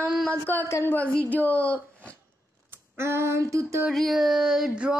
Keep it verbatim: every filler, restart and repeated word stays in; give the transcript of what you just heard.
Um, aku akan buat video um, tutorial draw.